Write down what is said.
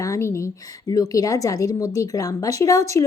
প্রাণই নেই। লোকেরা, যাদের মধ্যে গ্রামবাসীরাও ছিল।